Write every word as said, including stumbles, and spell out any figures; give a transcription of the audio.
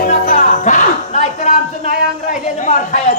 नका. का? नाहीतर आमचं नाही अंग राहिलेलं मार खायचं.